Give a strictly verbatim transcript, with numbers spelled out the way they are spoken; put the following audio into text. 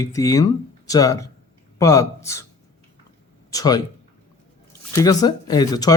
তিন চার পাঁচ ছয়, ঠিক আছে? এই যে ছয়।